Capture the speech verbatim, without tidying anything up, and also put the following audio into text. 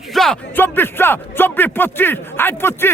চব্বিশশো চব্বিশ পঁচিশ আট পঁচিশ।